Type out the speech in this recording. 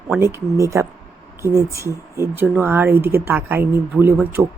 অনেক মেকআপ কিনেছি, এর জন্য আর এইদিকে তাকাইনি, ভুলে চোখ।